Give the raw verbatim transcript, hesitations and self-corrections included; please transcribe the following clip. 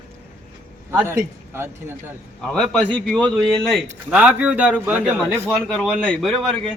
આજથી. આજથી ને અત્યારથી. હવે પછી પીવો જોઈએ નહીં. ના પીવું દારૂ, બંધ. કે મને ફોન કરવો નહીં, બરોબર કે?